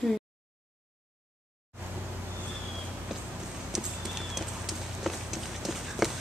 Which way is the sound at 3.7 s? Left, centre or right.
Centre.